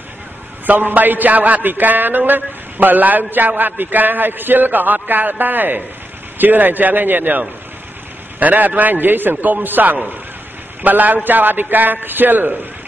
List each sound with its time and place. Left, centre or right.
0.7 s a man's voice: right